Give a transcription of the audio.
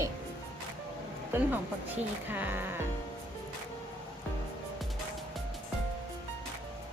ต้นหอมผักชีค่ะ